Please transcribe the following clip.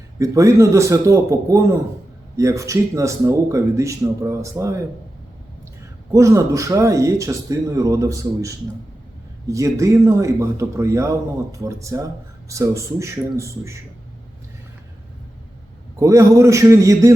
Відповідно до святого покону, як вчить нас наука ведичного православ'я, кожна душа є частиною рода Всевишнього, єдиного і багатопроявного Творця всеосущого і несущого. Коли я говорю, що він єдиний,